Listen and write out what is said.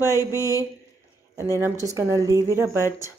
Baby. And then I'm just going to leave it a bit.